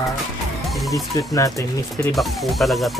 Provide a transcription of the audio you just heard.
I-dispute natin, mystery box po talaga to.